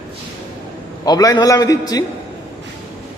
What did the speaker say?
Offline হলে আমি দিচ্ছি।